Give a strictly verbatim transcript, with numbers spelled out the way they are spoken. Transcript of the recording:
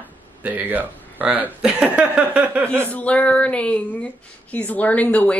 There you go. All right. He's learning. He's learning the way.